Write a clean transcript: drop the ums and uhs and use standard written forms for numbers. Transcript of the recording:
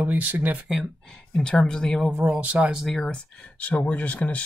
Significant in terms of the overall size of the Earth. So we're just going to